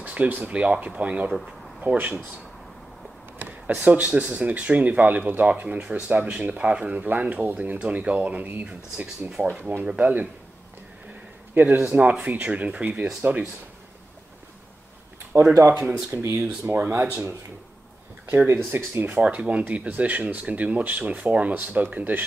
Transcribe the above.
Exclusively occupying other portions. As such, this is an extremely valuable document for establishing the pattern of landholding in Donegal on the eve of the 1641 rebellion. Yet it is not featured in previous studies. Other documents can be used more imaginatively. Clearly, the 1641 depositions can do much to inform us about conditions.